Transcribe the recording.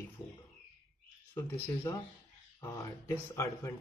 Food. So this is a disadvantage.